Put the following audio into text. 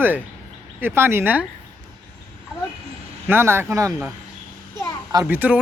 এ পানি না? না না, এখন আর না। আর ভিতরে।